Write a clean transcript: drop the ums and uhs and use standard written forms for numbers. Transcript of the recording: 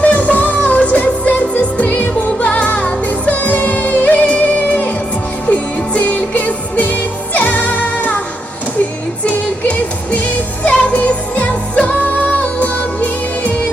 Не може серце стримувати сліз, і тільки сниться, і тільки сниться пісня солов'їна.